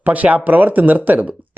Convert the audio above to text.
പക്ഷെ ആ പ്രവൃത്തി നിർത്തരുത്.